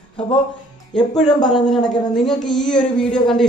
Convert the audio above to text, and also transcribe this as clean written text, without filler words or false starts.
അപ്പോൾ എപ്പോഴും പറയുന്നതിന് കണക്കിന് നിങ്ങൾക്ക് ഈ ഒരു വീഡിയോ കണ്ട്.